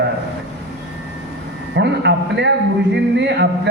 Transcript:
म्हणून आपल्या गुरुजींनी आपल्या.